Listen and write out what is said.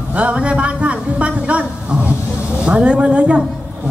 เออไม่ใช่บ้านท่านขึ้นบ้านฉันก่อน มาเลยมาเลยจ้ะ